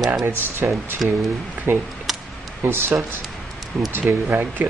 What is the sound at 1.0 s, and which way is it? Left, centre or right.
Speech, centre.